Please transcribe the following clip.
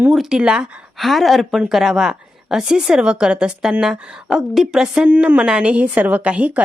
मूर्तीला हार अर्पण करावा. असे सर्व करत असताना अगदी प्रसन्न मनाने हे सर्व काही.